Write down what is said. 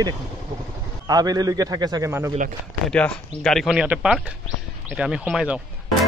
দেখোন বহুত আবেলিলৈকে থাকে চাগে মানুহবিলাক। এতিয়া গাড়ীখন ইয়াতে পাৰ্ক, এতিয়া আমি সোমাই যাওঁ।